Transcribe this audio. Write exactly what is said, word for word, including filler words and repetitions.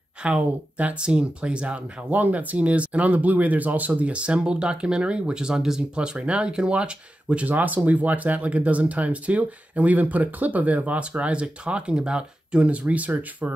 how that scene plays out and how long that scene is. And on the Blu-ray, there's also the Assembled documentary, which is on Disney Plus right now you can watch, which is awesome. We've watched that like a dozen times too. And we even put a clip of it of Oscar Isaac talking about doing his research for